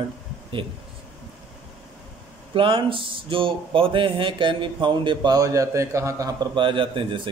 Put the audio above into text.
Areas. Plants जो पौधे हैं can be found, ये पाए जाते हैं, कहाँ कहाँ पर पाए जाते हैं, जैसे।